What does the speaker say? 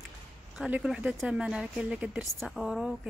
قال لي كل وحده الثمن، كاين اللي كدير 6 اورو.